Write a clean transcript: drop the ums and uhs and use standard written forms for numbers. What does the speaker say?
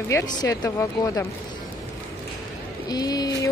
Версия этого года. И